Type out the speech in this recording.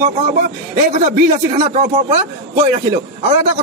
কৰা হ'ব। এই কথা বীৰ লাচিত সেনাৰ তৰফৰ পৰা কৈ ৰাখিলো। আৰু এটা।